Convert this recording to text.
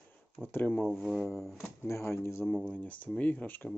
Отримав негайні замовлення з цими іграшками.